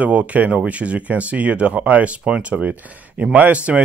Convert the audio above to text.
The volcano, which is, you can see here, the highest point of it. In my estimate,